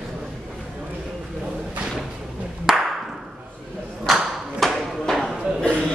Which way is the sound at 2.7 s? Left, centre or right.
Centre.